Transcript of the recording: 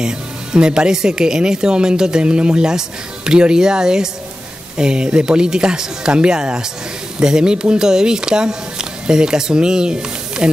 Me parece que en este momento tenemos las prioridades de políticas cambiadas. Desde mi punto de vista, desde que asumí en